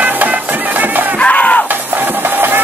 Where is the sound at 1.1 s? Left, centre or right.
Left.